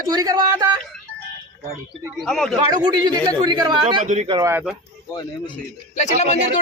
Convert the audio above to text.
ચોરી કરવા હતા? ભાડું ખૂટી ગયું એટલે ચોરી કરવા હતા? મજૂરી કરવા આવ્યા હતા. એટલે છેલ્લા મંદિર.